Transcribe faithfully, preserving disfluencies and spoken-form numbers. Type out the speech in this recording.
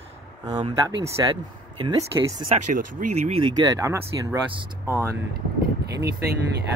Um, that being said, in this case, this actually looks really, really good. I'm not seeing rust on anything at